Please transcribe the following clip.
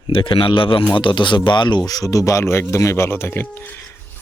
দেখেন আল্লাহর রহমত, অথচ বালু, শুধু বালু, একদমই ভালো। দেখেন।